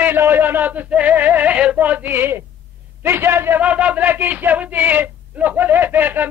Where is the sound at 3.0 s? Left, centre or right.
Right.